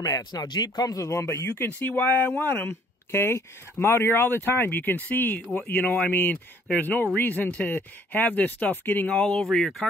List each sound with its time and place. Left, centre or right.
0.3 s speech: left
1.1 s speech: left
1.5 s speech: left
9.1 s speech: centre